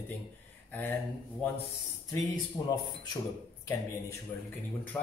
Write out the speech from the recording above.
Anything. And 3 spoon of sugar, can be any sugar. You can even try.